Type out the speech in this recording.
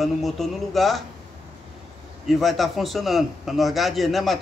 O motor no lugar e vai estar funcionando. Para nós ganhar dinheiro, né, Matheus?